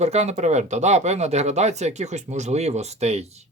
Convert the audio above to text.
Беркана перевернута. Да, певна деградація якихось можливостей.